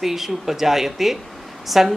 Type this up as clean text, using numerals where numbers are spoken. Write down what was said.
তেষু উপজায়তে।